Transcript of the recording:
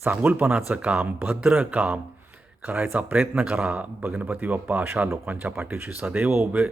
चांगुलपणाचं काम, भद्र काम करायचा प्रयत्न करा. गणपती बाप्पा अशा लोकांच्या पाठीशी सदैव उभे.